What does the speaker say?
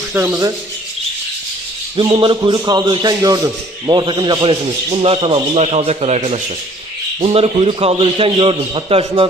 Kuşlarımızı dün bunları kuyruk kaldırırken gördüm. Mor takım Japonesimiz. Bunlar tamam, bunlar kalacaklar arkadaşlar. Bunları kuyruk kaldırırken gördüm. Hatta şunlar.